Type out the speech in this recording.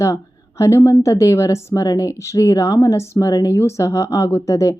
ಹನುಮಂತ ದೇವರ ಸ್ಮರಣೆ, ಶ್ರೀರಾಮನ ಸ್ಮರಣೆಯೂ ಸಹ ಆಗುತ್ತದೆ.